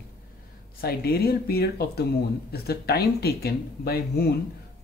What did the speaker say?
Sidereal period of the moon is the time taken by moon